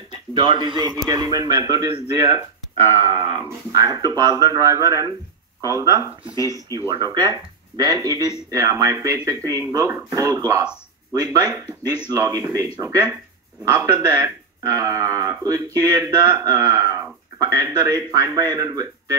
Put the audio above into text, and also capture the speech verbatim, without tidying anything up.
Dot is the init element method is there. Um, I have to pass the driver and call the this keyword. Okay. Then it is uh, my page factory invoke whole class with by this login page. Okay. After that, uh, we create the uh, at the rate find by annotated.